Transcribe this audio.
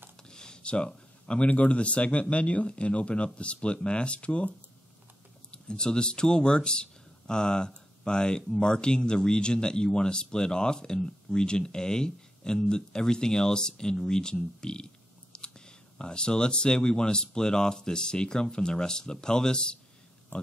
So I'm going to go to the segment menu and open up the split mask tool. And so this tool works by marking the region that you want to split off in region A and everything else in region B. So let's say we want to split off the sacrum from the rest of the pelvis. I'll